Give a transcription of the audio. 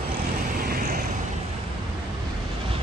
(no speech)